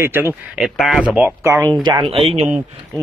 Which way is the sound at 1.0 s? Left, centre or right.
Right.